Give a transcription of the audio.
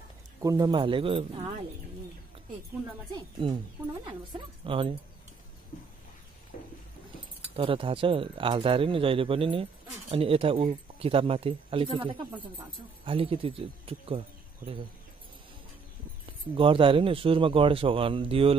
कुण्डमा हालेको। हाले। ए कुण्डमा चाहिँ? कुण्डमा नि हाल्नुपर्छ र? अनि तर थाहा छ हाल्दाखेरि नि जहिले पनि नि, अनि यता ऊ किताबमाथि अलिकति अलिकति टुक्क गर्दाखेरि नि सुरुमा गणेश भगवान दियो।